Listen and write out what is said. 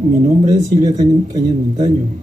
Mi nombre es Silvia Cañas Montaño.